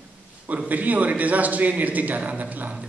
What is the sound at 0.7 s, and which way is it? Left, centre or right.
A woman's voice, right.